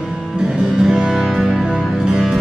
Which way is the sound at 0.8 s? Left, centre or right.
Centre.